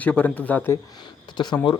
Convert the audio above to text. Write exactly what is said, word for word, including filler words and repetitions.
पर्यंत जाते. त्याच्यासमोर.